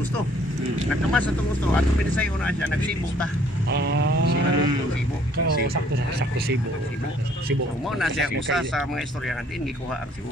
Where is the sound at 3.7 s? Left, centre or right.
Right.